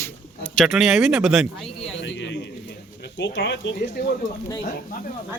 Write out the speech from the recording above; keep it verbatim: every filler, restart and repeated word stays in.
ચટણી આવી ને બધાને? કોક આવે, કોક.